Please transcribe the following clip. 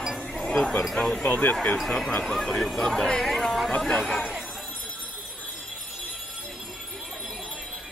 Super, paldies, ka jūs atnācāt, par jūsu atbalstu. Atkal.